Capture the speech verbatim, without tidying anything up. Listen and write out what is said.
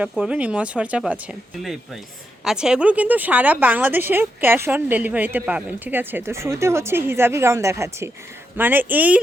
করবেন, imo WhatsApp আছে। এই প্রাইস। আচ্ছা, এগুলো কিন্তু সারা বাংলাদেশে ক্যাশ অন ডেলিভারিতে পাবেন, ঠিক আছে? তো শুরুতে হচ্ছে হিজাবি গাউন দেখাচ্ছি, মানে এই।